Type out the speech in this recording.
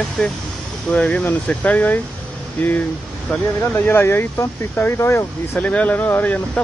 Estuve viviendo en un sectario ahí y salí a mirarla, ya la había visto antes y estaba ahí todavía, y salí a mirarla nueva, ahora ya no está.